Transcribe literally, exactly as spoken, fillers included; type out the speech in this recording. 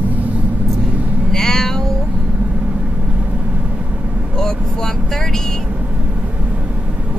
Now or before I'm thirty.